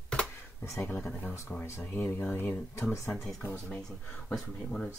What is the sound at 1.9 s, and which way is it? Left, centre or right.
Speech, left.